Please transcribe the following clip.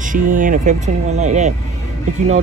Shein or Forever 21 like that. If you know.